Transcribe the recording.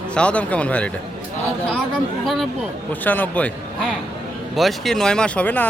চাওয়া দাম কেমন ভাই এটা? 95। 95। হ্যাঁ। বয়স কি 9 মাস হবে না?